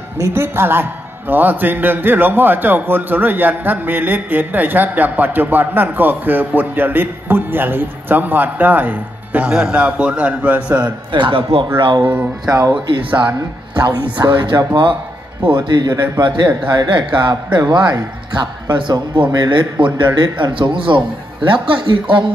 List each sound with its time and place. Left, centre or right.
0.3 s a man's voice: right
9.5 s a man's voice: centre
11.1 s a man's voice: right
12.0 s a man's voice: right
12.4 s speech: right
13.1 s a man's voice: right
13.7 s a man's voice: right
20.2 s a man's voice: right